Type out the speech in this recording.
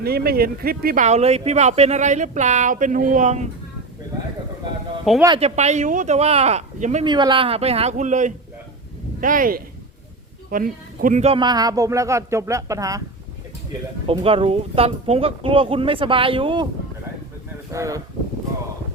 นี้ไม่เห็นคลิปพี่บ่าวเลย พี่บ่าวเป็นอะไรหรือเปล่าเป็นห่วง ผมว่าจะไปอยู่แต่ว่ายังไม่มีเวลาหาไปหาคุณเลย ใช่วันคุณก็มาหาผมแล้วก็จบแล้วปัญหา ผมก็รู้ตอนผมก็กลัวคุณไม่สบายอยู่ ไม่เป็นไรไม่เป็นไรก็